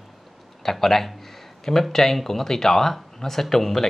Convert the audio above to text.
Đặt vào đây. Cái mép trên của ngón tay trỏ nó sẽ trùng với lại.